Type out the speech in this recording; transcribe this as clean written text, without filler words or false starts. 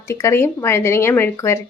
മത്തിക്കറിയും വഴുതനങ്ങ മെഴുക്ക് പുരട്ടി.